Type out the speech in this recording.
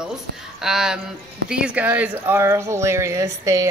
These guys are hilarious. They